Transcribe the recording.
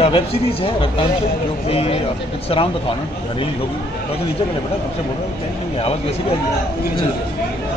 Web series है रक्तांचल, जो कि it's around the corner release होगी। थोड़ा सा नीचे कर ले बेटा, कब से बोल रहा हूँ, क्या नहीं, आवाज़ वैसी भी आएगी।